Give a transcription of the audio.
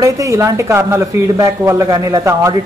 ఎప్పుడైతే ఇలాంటి కారణాలు ఫీడ్బ్యాక్ వల్ల కానీ లేకపోతే ఆడిట్.